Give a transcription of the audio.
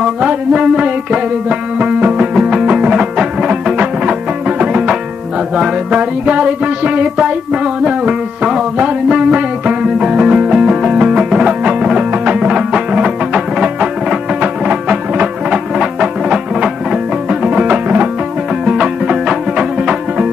ساغر نمی‌کردم. نظر در گردش پیمانه و ساغر نمی‌کردم.